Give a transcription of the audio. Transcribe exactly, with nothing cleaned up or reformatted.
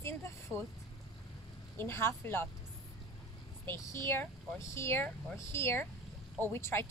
In the foot in half lotus. Stay here or here or here, or we try.